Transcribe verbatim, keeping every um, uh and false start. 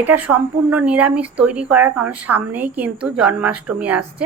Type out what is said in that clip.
এটা সম্পূর্ণ নিরামিষ তৈরি করার কারণ সামনেই কিন্তু জন্মাষ্টমী আসছে।